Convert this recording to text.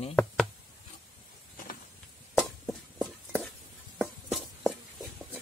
Ini.